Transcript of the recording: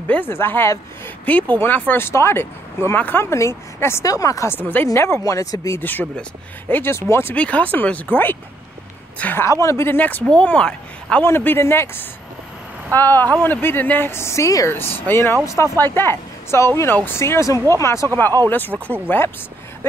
Business. I have people when I first started with my company that's still my customers. They never wanted to be distributors. They just want to be customers. Great. I want to be the next Walmart. I want to be the next Sears, you know, stuff like that. So, you know, Sears and Walmart talk about, oh, let's recruit reps.